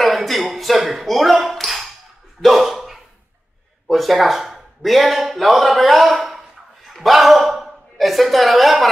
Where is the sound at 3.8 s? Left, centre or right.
Centre.